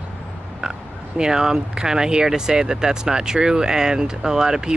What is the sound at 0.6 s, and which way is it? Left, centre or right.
Speech, centre.